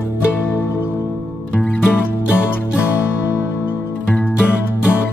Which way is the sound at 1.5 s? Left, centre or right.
Left.